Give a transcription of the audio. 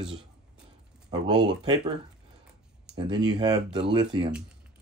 Is a roll of paper, and then you have the lithium.